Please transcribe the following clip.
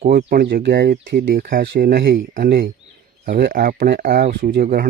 કોઈ પણ જગ્યાએથી દેખાશે નહીં. અને હવે આપણે આ સૂર્યગ્રહણ.